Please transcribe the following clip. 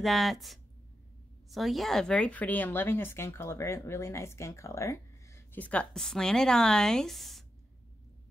That. So yeah, very pretty. I'm loving her skin color. Very, really nice skin color. She's got slanted eyes.